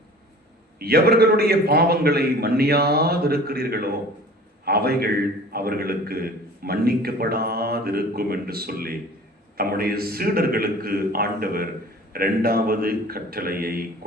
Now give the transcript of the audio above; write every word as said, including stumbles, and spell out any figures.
எவர்களுடைய பாவங்களை மன்னியாதிருக்கிறீர்களோ அவைகள் அவர்களுக்கு மன்னிக்கப்படாதிருக்கும் என்று சொல்லி தம்முடைய சீடர்களுக்கு ஆண்டவர் இரண்டாவது கட்டளையை.